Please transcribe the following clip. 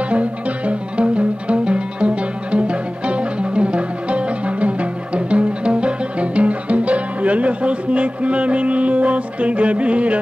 ياللي حسنك ما من وسط الجبيلة.